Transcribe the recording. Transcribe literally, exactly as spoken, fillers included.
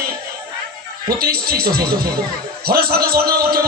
প্রতিষ্ঠিত হল। হরসাধু বর্ণলকে।